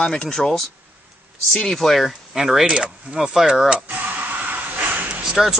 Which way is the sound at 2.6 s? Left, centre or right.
Centre.